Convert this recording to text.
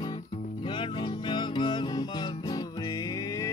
Ya no me hagas más sufrir.